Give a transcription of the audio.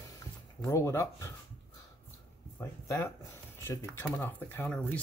Roll it up like that. Should be coming off the counter.